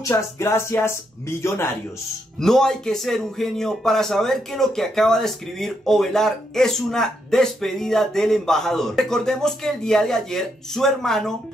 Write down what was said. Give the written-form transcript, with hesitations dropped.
Muchas gracias, Millonarios. No hay que ser un genio para saber que lo que acaba de escribir Ovelar es una despedida del embajador. Recordemos que el día de ayer su hermano